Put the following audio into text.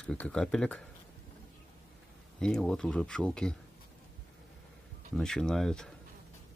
Несколько капелек. И вот уже пчелки начинают.